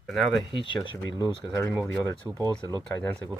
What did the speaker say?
But now the heat shield should be loose because I removed the other two bolts that look identical.